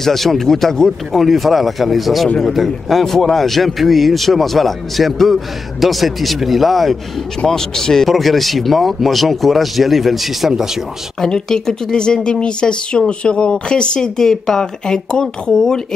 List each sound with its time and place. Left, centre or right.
0.0 s a man's voice: centre
1.1 s a man's voice: centre
7.4 s a man's voice: centre
8.1 s a man's voice: centre
11.1 s a woman's voice: centre